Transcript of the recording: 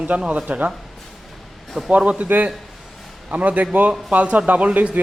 55,000 টাকা। তো পরবর্তীতে আমরা দেখব Pulsar double disc.